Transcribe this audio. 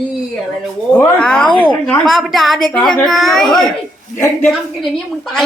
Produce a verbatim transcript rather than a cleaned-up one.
อะไรนะโว้ย เอาป้าไปด่าเด็กได้ยังไง เฮ้ยเด็กเด็ก ทำกันอย่างนี้มึงตาย